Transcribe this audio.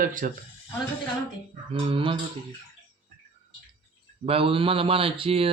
लक्षात. म्हणत होती का नव्हती? म्हणत होती की बायको मला म्हणायची.